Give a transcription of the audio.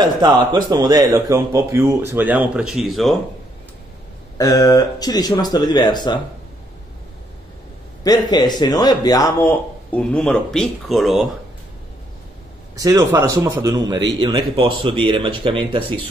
Realtà questo modello, che è un po' più, se vogliamo, preciso, ci dice una storia diversa. Perché se noi abbiamo un numero piccolo, se devo fare la somma fra due numeri, io non è che posso dire magicamente: ah sì,